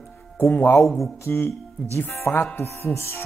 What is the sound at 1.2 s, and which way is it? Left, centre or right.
Speech, left.